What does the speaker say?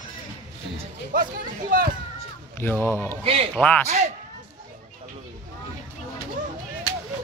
Yo, kelas.